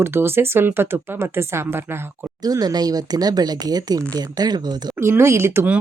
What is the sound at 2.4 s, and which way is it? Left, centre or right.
Speech, right.